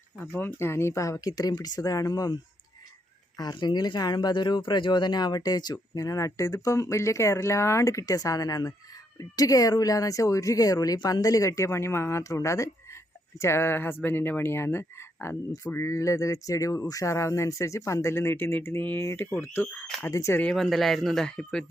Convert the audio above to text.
അപ്പം ഞാൻ ഈ പാവയ്ക്ക് ഇത്രയും പിടിച്ചത് കാണുമ്പം ആർക്കെങ്കിലും കാണുമ്പോൾ അതൊരു പ്രചോദനമാവട്ടെ വെച്ചു. ഇങ്ങനെ നട്ട് ഇതിപ്പം വലിയ കയറില്ലാണ്ട് കിട്ടിയ സാധനമാണ്. ഒരു കയറൂലെന്ന് വെച്ചാൽ ഒരു കയറൂല. ഈ പന്തൽ കെട്ടിയ പണി മാത്രമുണ്ട്. അത് ഹസ്ബൻഡിന്റെ പണിയാണ്. ഫുള്ള് ഇത് ചെടി ഉഷാറാവുന്നതനുസരിച്ച് പന്തൽ നീട്ടി നീട്ടി നീട്ടി കൊടുത്തു. അത് ചെറിയ പന്തലായിരുന്നു. ഇതാ ഇപ്പോൾ.